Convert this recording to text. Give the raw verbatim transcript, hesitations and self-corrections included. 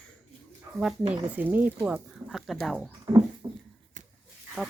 วัดนี้ก็สิมีพวกผักกระเดา ผัก